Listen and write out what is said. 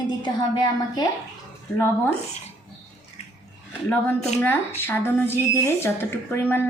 দিতে হবে আমাকে লবণ। লবণ তোমরা স্বাদ অনুযায়ী দেবে, যতটুকু পরিমাণ।